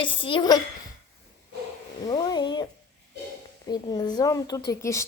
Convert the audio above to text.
Красиво. Ну і під низом тут якісь.